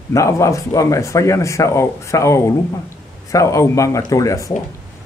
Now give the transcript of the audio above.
Na o Vaafusuaga e fai ana sao aualuma, sao aumaga Toleafoa.